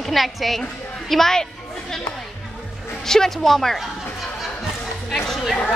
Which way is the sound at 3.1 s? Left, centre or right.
Centre.